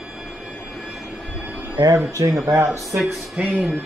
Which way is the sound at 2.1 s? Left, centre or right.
Right.